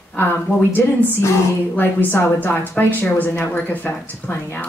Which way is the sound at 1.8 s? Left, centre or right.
Left.